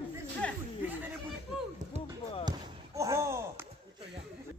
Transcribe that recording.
Все, більше не буде. Ого!